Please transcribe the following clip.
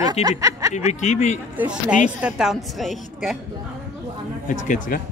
Übergebe Du schneidest der Tanz recht, gell? Jetzt geht's, gell?